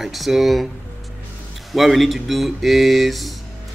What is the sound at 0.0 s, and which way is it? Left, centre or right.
Speech, centre.